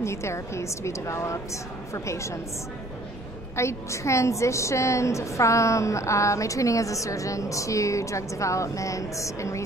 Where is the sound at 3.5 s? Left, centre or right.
Left.